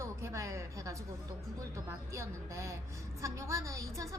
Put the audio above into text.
개발해가지고 또 구글도 막 뛰었는데 상용화는.